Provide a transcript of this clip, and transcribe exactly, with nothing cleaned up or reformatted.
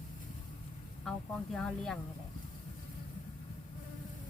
เอาของที่เราเลี้ยงนี่แหละ